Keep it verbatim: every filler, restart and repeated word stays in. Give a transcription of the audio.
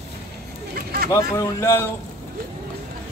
Va por un lado.